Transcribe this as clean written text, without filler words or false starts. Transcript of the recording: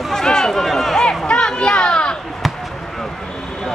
Cambia!